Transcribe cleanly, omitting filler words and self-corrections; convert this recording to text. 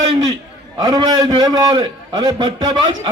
అయింది, 65,000 రావాలి. అరే బట్టాబాజ్.